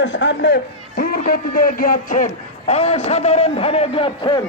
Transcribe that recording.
সামনে দূর গতিতে এগিয়ে যাচ্ছেন, অসাধারণ ভাবে এগিয়ে যাচ্ছেন।